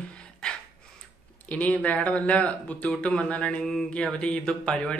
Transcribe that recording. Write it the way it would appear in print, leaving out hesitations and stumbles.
ഇനി വേറെ വല്ല ബുദ്ധിമുട്ടും വന്നാലാണെങ്കിൽ അവർ ഇത് പരിപാടി.